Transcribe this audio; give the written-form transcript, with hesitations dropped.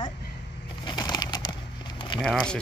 Now she's